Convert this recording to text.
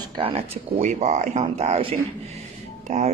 Myöskään, että se kuivaa ihan täysin.